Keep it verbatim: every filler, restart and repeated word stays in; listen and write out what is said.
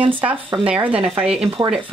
And stuff from there than if I import it